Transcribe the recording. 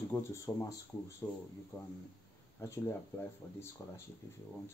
To go to summer school, so you can actually apply for this scholarship if you want.